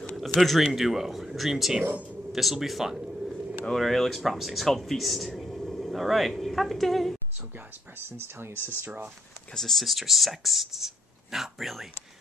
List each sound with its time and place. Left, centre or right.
0.4 s speech: centre
3.7 s speech: centre
8.2 s speech: right
8.8 s speech: right
9.6 s speech: centre